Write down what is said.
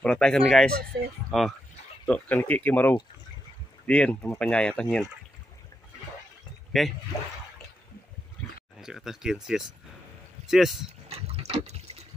Beratai kami guys. Oh. Tu kan ki ki maru. Din rumah panjai atas nyin. Okey. Ke atas kin sis. Sis.